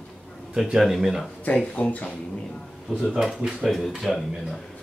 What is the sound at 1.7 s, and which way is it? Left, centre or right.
Speech, left.